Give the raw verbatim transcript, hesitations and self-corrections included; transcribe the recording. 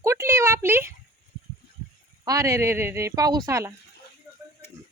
कुठली हो आपली? अरे रे रे रे, पाऊस आला.